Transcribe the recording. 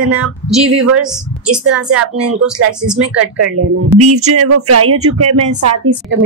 जी viewers, इस तरह से आपने इनको स्लाइसेस में कट कर लेना है। बीफ जो है वो फ्राई हो चुका है। मैं साथ ही।